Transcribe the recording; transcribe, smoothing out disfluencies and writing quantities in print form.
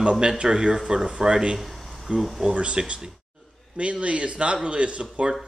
I'm a mentor here for the Friday group over 60. Mainly, it's not really a support.